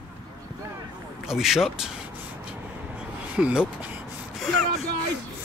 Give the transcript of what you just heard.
Are we shocked? Nope. Get up, guys!